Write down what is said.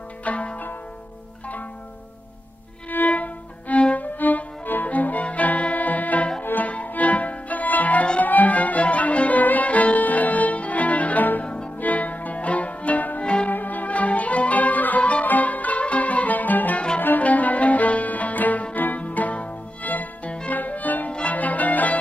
(no speech)